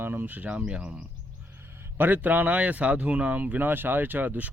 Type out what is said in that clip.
సృజామ్యహం. పరిత్రాణాయ సాధూనాం వినాశాయ చ.